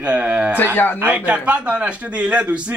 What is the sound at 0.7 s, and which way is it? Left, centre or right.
Speech, left.